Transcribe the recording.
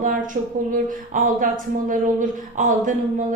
Çok olur, aldatmalar olur, aldanılmalar.